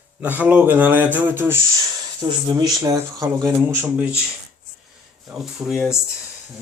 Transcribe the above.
Na halogen, ale ja to już wymyślę. Halogeny muszą być. Otwór jest.